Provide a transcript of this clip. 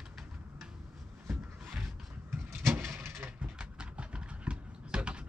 Yeah.